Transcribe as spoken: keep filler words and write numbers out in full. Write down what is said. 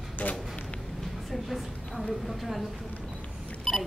Sir, बस Alok, doctor Alok.